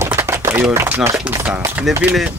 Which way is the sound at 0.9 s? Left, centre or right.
Right.